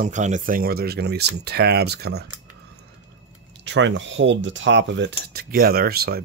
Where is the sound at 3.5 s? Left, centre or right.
Right.